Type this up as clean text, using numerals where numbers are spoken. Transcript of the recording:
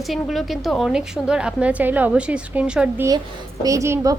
চেনগুলো কিন্তু অনেক সুন্দর, আপনারা চাইলে অবশ্যই স্ক্রিনশট দিয়ে পেজ ইনবক্স।